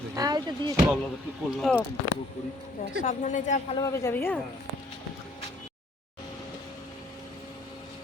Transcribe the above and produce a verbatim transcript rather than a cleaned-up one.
হ্যাঁ, ওই তো দিয়েছি। একটু করলাম ও। করি। যা, সাবধানে যা, ভালোভাবে যাবি, হ্যাঁ।